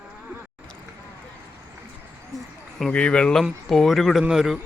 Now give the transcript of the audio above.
നമുക്ക് ഈ വെള്ളം പോരുകിടുന്ന ഒരു